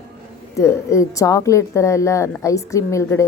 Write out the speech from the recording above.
Chocolate ಥರ ಎಲ್ಲ ice cream ಮೇಲ್ಗಡೆ.